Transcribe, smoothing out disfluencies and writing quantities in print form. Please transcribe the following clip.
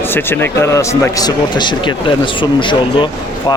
Seçenekler arasındaki sigorta şirketlerinin sunmuş olduğu.